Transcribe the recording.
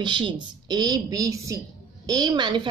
Machines A, B, C. A.